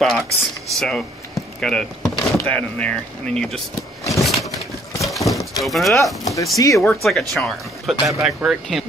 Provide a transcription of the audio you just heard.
Box. So gotta put that in there, and then you just open it up. See, it works like a charm. Put that back where it came.